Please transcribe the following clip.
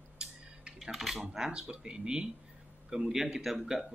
Kita kosongkan seperti ini. Kemudian kita buka.